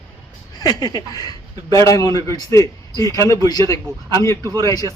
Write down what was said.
বেড়ায় মনে করছে এখানে বসে দেখবো, আমি একটু পরে এসে।